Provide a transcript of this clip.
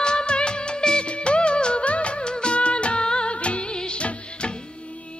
ಮಂಡೆ பூவம்பாலா வேஷம்.